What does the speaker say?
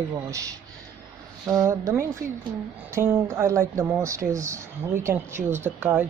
iWash. The main thing I like the most is we can choose the